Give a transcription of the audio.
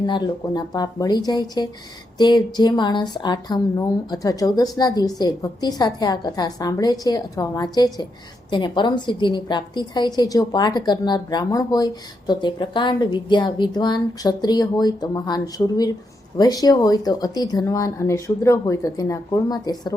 લોકોના પાપ બળી જાય છે. તે જે માણસ આઠમ, નોમ અથવા ચૌદસના દિવસે ભક્તિ સાથે આ કથા સાંભળે છે અથવા વાંચે છે તેને પરમ સિદ્ધિની પ્રાપ્તિ થાય છે. જો પાઠ કરનાર બ્રાહ્મણ હોય તો તે પ્રકાંડ વિદ્વાન, ક્ષત્રિય હોય તો મહાન શૂરવીર, વૈશ્ય હોય તો અતિ ધનવાન અને શૂદ્ર હોય તો તેના કુળમાં તે સર્વ.